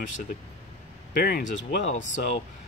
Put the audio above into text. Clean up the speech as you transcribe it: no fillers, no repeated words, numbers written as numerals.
To the bearings as well. So